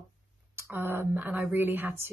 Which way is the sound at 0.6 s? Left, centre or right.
Right.